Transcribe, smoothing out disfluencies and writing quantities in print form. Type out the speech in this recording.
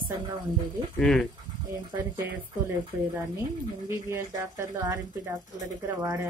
ఉండేది. ఏం పని చేసుకోలేకపోయేదాన్ని. ఎంబీబీఎస్ డాక్టర్లు, ఆర్ఎంపీ డాక్టర్ల దగ్గర వాడాను.